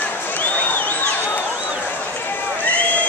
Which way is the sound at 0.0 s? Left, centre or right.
Left.